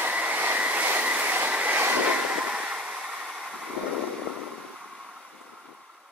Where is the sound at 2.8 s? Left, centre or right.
Centre.